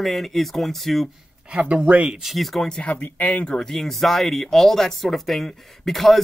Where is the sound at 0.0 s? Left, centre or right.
Centre.